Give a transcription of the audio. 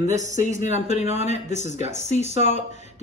And this seasoning I'm putting on it, this has got sea salt,